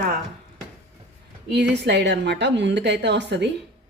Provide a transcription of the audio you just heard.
Easy slide అనమాట, ముందుకైతే వస్తుంది.